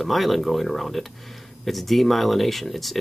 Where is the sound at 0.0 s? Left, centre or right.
Centre.